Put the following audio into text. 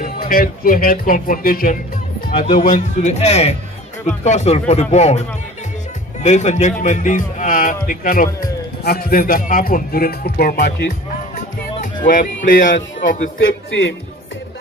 Head-to-head confrontation as they went to the air to tussle for the ball. Ladies and gentlemen, these are the kind of accidents that happen during football matches where players of the same team.